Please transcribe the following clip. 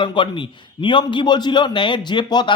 করেনি। নিয়ম কি বলছিল? ন্যায়ের যে পথ।